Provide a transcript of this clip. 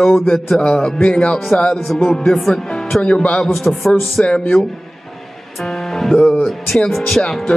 Know that being outside is a little different. Turn your Bibles to 1 Samuel, the 10th chapter.